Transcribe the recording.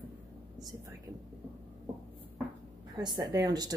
Let's see if I can press that down just a